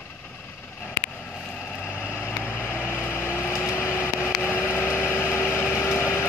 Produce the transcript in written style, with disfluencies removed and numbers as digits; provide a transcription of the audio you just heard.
(no speech)